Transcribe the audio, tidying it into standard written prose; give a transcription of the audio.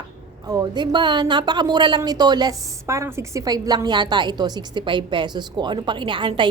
Oh, 'di ba? Napakamura lang nito, less parang 65 lang yata ito, 65 pesos. Kung ano pang inaantay.